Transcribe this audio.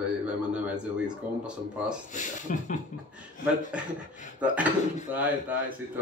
Vai man nevajadzēja līdzi kompasu un pasi. Tā kā. Bet tā ir situācija.